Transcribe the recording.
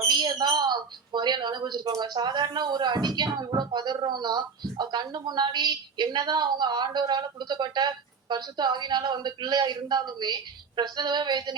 வலியதான் மரியாள் அனுபவிச்சிருப்பாங்க. சாதாரண ஒரு அடிக்கே நம்ம இவ்வளவு பதறோம்னா, கண்ணு முன்னாடி என்னதான் அவங்க ஆண்டவரால கொடுக்கப்பட்ட பரிசுத்த ஆவியினால வந்த பிள்ளையா இருந்தாலுமே பிரசவ வேதனை.